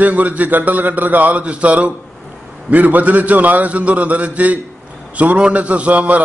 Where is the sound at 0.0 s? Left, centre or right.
Right.